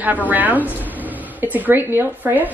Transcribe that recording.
Have around. It's a great meal. Freya?